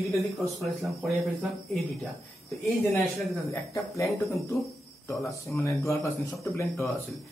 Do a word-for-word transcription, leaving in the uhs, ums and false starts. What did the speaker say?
দুইটা দিয়ে ক্রস করেছিলাম, পরে পেয়েছিলাম এই দুইটা। তো এই জেনারেশনে একটা প্ল্যান্টও কিন্তু টল আছে, মানে ডোয়ার্ফ আছে, সবটা প্ল্যান্ট টল আছে।